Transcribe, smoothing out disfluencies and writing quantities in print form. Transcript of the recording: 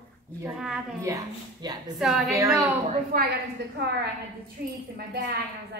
to happen. Yeah. This is So like I know very important. Before I got into the car, I had the treats in my bag, and I was like,